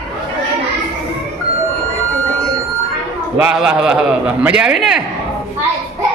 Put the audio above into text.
વાહ વાહ વાહ વાહ વાહ, મજા આવી ને?